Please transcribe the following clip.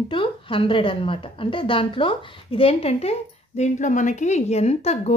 100 అనమాట. అంటే దాంట్లో ఇదేంటంటే దీంట్లో మనకి ఎంత.